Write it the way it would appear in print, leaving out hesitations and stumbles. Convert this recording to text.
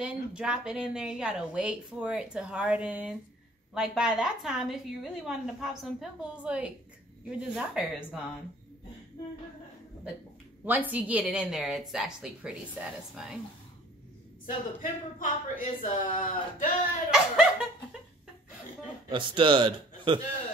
Then drop it in there. You gotta wait for it to harden. Like by that time, if you really wanted to pop some pimples, like your desire is gone. But once you get it in there, it's actually pretty satisfying. So the pimple popper is a dud or a stud? A stud.